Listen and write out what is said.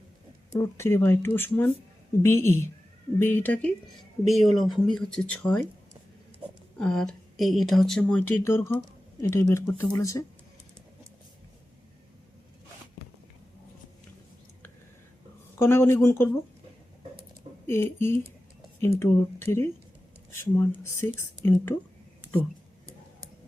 √3/2 সমান বিই। বিইটা কি? বিই হলো ভূমি হচ্ছে 6, আর এটা হচ্ছে মইটির দৈর্ঘ্য, এটাই বের করতে বলেছে। কোনাকুনি গুণ করব, AE into √3 সমান 6 ইন্টু 2।